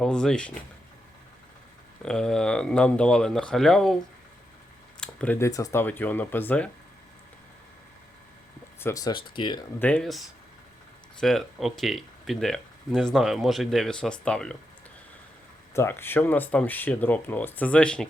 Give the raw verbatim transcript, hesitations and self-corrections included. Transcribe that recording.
ЛЗшник. Е, нам давали на халяву. Прийдеться ставити його на П З. Це все ж таки Девіс. Це окей, піде. Не знаю, може, й Девіса ставлю. Так, що в нас там ще дропнулось? ЦЗшник.